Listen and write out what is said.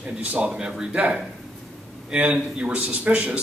And you saw them every day. And you were suspicious.